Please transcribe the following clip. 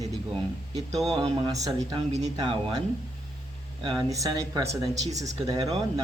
Digong. Ito ang mga salitang binitawan ni Senate President Chiz Escudero.